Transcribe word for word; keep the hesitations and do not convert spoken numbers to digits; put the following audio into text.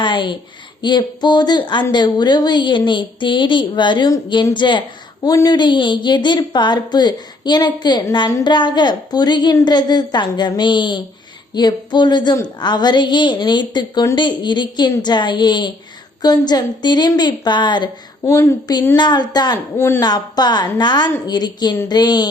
எப்போது அந்த உறவு என்னை தேடி வரும் என்ற உன்னுடைய எதிர்பார்ப்பு எனக்கு நன்றாக புரிகின்றது தங்கமே. எப்பொழுதும் அவரையே நினைத்து கொண்டு இருக்கின்றாயே, கொஞ்சம் திரும்பி பார். உன் பின்னால் தான் உன் அப்பா நான் இருக்கின்றேன்.